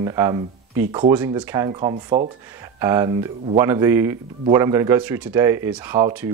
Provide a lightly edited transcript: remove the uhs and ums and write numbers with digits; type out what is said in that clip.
Be causing this CANCOM fault. And what I'm going to go through today is how to